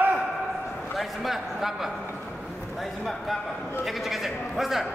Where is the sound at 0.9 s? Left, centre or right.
Centre.